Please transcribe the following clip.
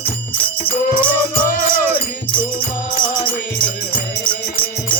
दोनों ही तुम्हारे हैं।